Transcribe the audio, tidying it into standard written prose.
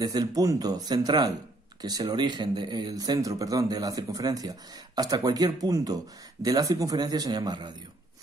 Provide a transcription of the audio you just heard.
Desde el punto central, que es el origen, el centro, perdón, de la circunferencia, hasta cualquier punto de la circunferencia se llama radio.